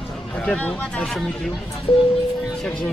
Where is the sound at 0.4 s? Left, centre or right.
Left.